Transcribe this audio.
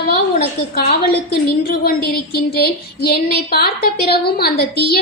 உனக்கு காவலுக்கு நின்று கொண்டிருக்கின்றேன். என்னை பார்த்த பிறகும் அந்த தீய